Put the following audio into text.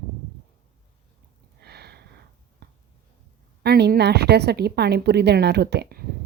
आणि नाश्त्यासाठी पाणीपुरी देणार होते.